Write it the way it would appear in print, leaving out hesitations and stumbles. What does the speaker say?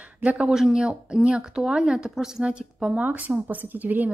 Для кого же не актуально, это просто, знаете, по максимуму посвятить время.